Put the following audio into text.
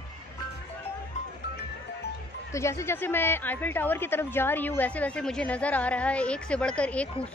तो जैसे जैसे मैं एफिल टावर की तरफ जा रही हूँ वैसे वैसे मुझे नज़र आ रहा है एक से बढ़कर एक।